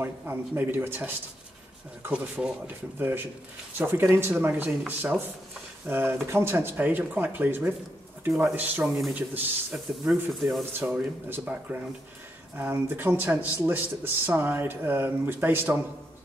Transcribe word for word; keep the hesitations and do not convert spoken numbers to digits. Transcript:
And maybe do a test uh, cover for a different version. So if we get into the magazine itself, uh, the contents page I'm quite pleased with. I do like this strong image of the, of the roof of the auditorium as a background, and the contents list at the side um, was based on